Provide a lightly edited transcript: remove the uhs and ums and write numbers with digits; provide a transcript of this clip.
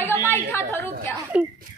बैठा था, रुक जा।